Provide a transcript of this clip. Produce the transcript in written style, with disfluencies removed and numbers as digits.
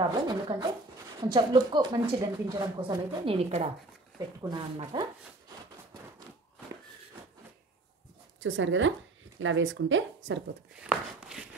Problem, ఎందుకంటే కొంచెం look మంచిగా కనిపించడం కోసం అయితే నేను ఇక్కడ పెట్టుకున్నాను అనమాట. చూసారు కదా, ఇలా వేసుకుంటే సరిపోతుంది.